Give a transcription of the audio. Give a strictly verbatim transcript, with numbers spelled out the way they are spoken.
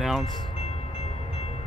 Announce.